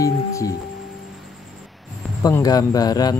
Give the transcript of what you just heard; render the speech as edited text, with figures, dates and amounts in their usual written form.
Penggambaran.